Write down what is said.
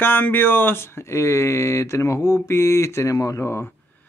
Cambios, tenemos guppies, tenemos los